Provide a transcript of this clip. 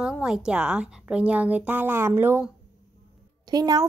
Ở ngoài chợ rồi nhờ người ta làm luôn. Thúy nấu.